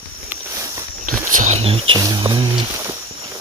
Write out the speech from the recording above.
Tôi chọn nếu chỉ nó.